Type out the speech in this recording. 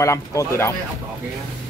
Con tự động.